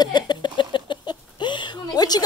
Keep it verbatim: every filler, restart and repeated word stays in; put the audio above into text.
What you